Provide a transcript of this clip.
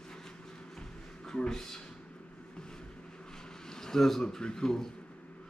Of course, it does look pretty cool.